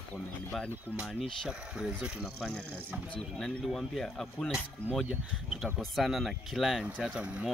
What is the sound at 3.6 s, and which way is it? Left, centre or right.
Speech, centre.